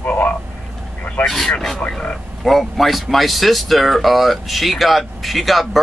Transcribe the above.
Well, it's nice to hear things like that. Well, my sister, she got.